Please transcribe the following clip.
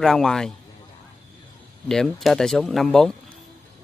Ra ngoài. Điểm cho tay súng 5-4.